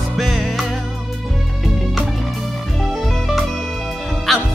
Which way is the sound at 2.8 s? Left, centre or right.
Centre.